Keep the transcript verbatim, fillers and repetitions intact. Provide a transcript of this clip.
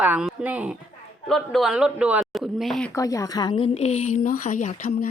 างแน่ รถด่วนรถด่วน คุณแม่ก็อยากหาเงินเองเนาะค่ะอยากทำงาน